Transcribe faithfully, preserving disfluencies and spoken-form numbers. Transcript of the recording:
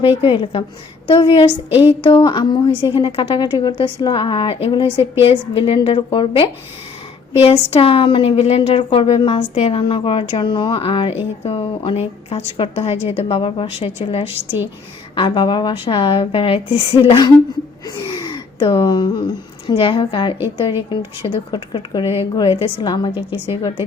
সবাইকে welcome. তো viewers, এই তো আম্মু হয়েছে এখানে কাটাকাটি করতেছিল, আর এগুলো হচ্ছে পেঁয়াজ ব্লেন্ডার করবে, পেঁয়াজটা মানে ব্লেন্ডার করবে মাছ দিয়ে রান্না করার জন্য। আর এই তো অনেক কাজ করতে হয়, যেহেতু বাবার বাসায় চলে আসছি আর বাবার বাসা বেড়াইতেছিলাম। তো যাই হোক, আর এই তো শুধু খুটখুট করে ঘুরাইতেছিল, আমাকে কিছুই করতে।